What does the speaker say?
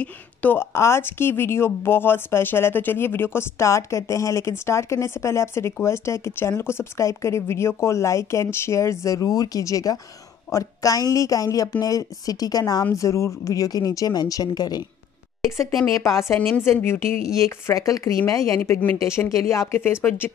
तो आज की वीडियो बहुत स्पेशल है, तो चलिए वीडियो को स्टार्ट करते हैं। लेकिन स्टार्ट करने से पहले आपसे रिक्वेस्ट है कि चैनल को सब्सक्राइब करें, वीडियो को like and share ज़रूर कीजिएगा और काइंडली काइंडली अपने सिटी का नाम ज़रूर वीडियो के नीचे मेंशन करें। देख सकते हैं मेरे पास है निम्स एंड ब्यूटी, ये एक फ्रैकल क्रीम है, यानी पिगमेंटेशन के लिए। आपके फेस पर।